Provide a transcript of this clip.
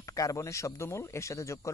কার্বনের শব্দমূল, এর সাথে যোগ।